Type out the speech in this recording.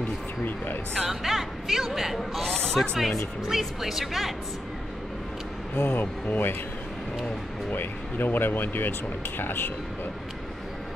93, guys. Come bet, field bet, all the hard ways. 693. Please place your bets. Oh boy. Oh boy. You know what I want to do? I just want to cash it, but.